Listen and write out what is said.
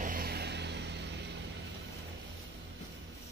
(no speech)